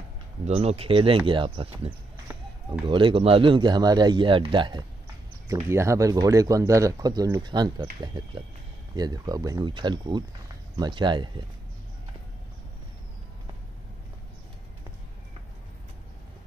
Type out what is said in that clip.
दोनों खेलेंगे आपस में। और घोड़े को मालूम कि हमारा ये अड्डा है, क्योंकि यहाँ पर घोड़े को अंदर रखो तो नुकसान करते हैं सब। ये देखो अब वहीं उछल कूद मचाए है।